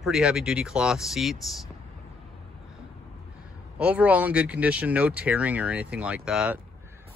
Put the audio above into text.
Pretty heavy duty cloth seats. Overall in good condition, no tearing or anything like that.